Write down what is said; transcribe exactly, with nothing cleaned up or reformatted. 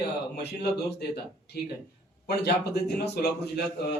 मशीनला दोष देता, ठीक आहे, पण ज्या पद्धतीनं सोलापूर जिल्ह्यात अ,